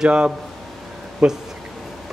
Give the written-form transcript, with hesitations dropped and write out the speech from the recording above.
Job with.